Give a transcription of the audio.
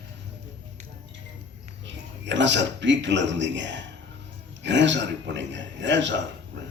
என்ன சார் பீக்கில் இருந்தீங்க, ஏன் சார் இப்போ நீங்கள், ஏன் சார்?